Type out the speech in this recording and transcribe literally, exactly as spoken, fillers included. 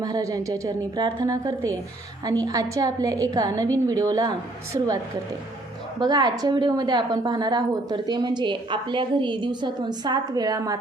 महाराजांच्या चरणी प्रार्थना करते आणि आजच्या आपल्या एका नवीन व्हिडिओला सुरुवात करते. बघा, आजच्या व्हिडिओमध्ये आपण पाहणार आहोत तर ते म्हणजे आपल्या घरी दिवसातून सात वेळा माता.